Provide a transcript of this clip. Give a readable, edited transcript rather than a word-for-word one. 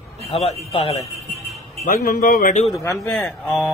हवा पागल है। बाकी मम्मी पापा बैठे हुए दुकान पे हैं।